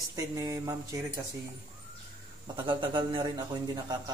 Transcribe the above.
Ni Ma'am Cherry kasi matagal-tagal na rin ako hindi nakaka